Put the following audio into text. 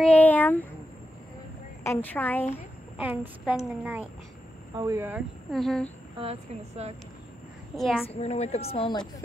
3 a.m. and try and spend the night. Oh, we are? Mm-hmm. Oh, that's gonna suck. Yeah. We're gonna wake up smelling like